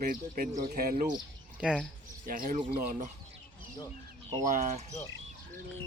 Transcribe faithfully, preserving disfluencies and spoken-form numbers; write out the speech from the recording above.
เป็นเป็นตัวแทนลูก จ้ะ อยากให้ลูกนอนเนาะเพราะว่า